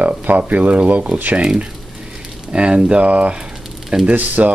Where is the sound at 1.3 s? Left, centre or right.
Right.